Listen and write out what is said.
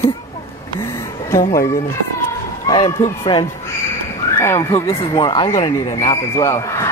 Oh my goodness. I am pooped, friend. I am pooped. This is warm. I'm going to need a nap as well.